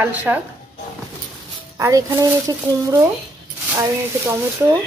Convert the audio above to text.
লাল শাক, আর এখানে এনেছে কুমড়ো, আর এনেছে টমেটো।